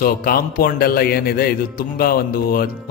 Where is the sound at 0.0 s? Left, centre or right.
Left.